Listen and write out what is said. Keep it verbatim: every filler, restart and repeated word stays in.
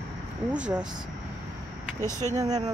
Ужас. Я сегодня, наверное,